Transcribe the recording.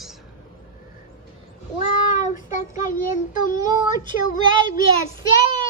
Wow, está cayendo mucho, baby. Sí.